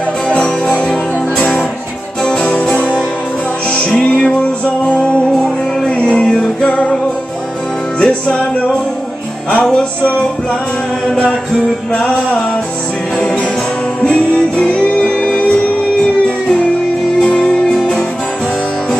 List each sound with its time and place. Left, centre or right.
0.3 s music: left
2.2 s music: centre
8.0 s music: centre
9.5 s music: left
14.0 s music: centre
17.2 s music: left